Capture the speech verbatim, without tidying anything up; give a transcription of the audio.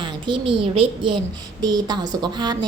างที่มีฤทธิ์เย็นดีต่อสุขภาพใน